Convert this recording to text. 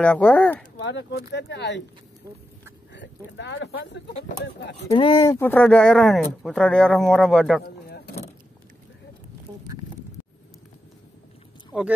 Aku. Mana kontennya, ay? Tidak ada masuk konten. Ini putra daerah nih, putra daerah Muara Badak. Oke.